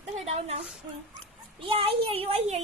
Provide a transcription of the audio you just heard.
Put her down now. Yeah, I hear you. I hear.